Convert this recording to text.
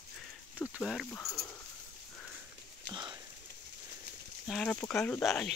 Тут верба. Зараз покажу далі.